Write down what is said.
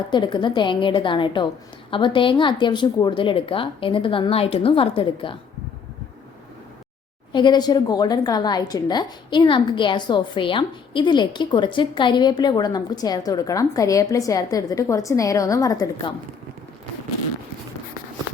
വറുത്തെടുക്കുന്ന തേങ്ങയുടേതാണ് കേട്ടോ. അപ്പോൾ തേങ്ങ അത്യാവശ്യം കൂടുതൽ എടുക്കുക. എന്നിട്ട് നന്നായിട്ടൊന്ന് വറുത്തെടുക്കുക. ഏകദേശം ഒരു ഗോൾഡൻ കളർ ആയിട്ടുണ്ട്. ഇനി നമുക്ക് ഗ്യാസ് ഓഫ് ചെയ്യാം. ഇതിലേക്ക് കുറച്ച് കരിവേപ്പില കൂടെ നമുക്ക് ചേർത്ത് കൊടുക്കണം. കരിവേപ്പില ചേർത്തെടുത്തിട്ട് കുറച്ച് നേരം ഒന്ന് വറുത്തെടുക്കാം.